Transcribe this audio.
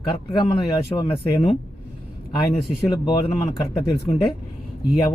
కరెక్ట్గా మనం యెహోషువ మెస్సయ్యను ఆయన శిష్యుల బోధన మనం కరెక్ట్గా తెలుసుకుంటే.